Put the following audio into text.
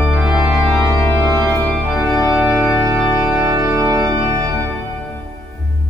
(no speech)